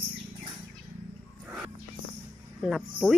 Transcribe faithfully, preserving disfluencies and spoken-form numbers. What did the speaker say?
หลับปุ๋ย